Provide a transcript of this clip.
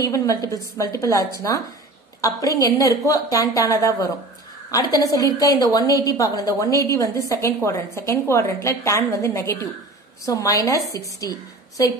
Even multiple ஆச்சுன்னா அப்படிங்க என்ன இருக்கோ டேன் டேனா தான் வரும். அடுத்து என்ன சொல்லியிருக்கா? இந்த 180 பார்க்கணும். இந்த 180 வந்து second quadrant. Second குவாட்ரண்ட்ல tan வந்து negative. So -60. So.